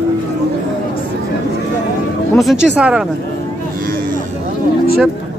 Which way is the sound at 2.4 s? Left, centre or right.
Centre.